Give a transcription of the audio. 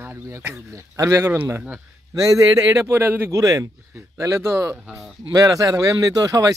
আর বিয়ে করবেন না? না, এই যে এটা পরে যদি ঘুরেন তাহলে তো মেয়েরা চায় থাকবে, এমনি তো সবাই।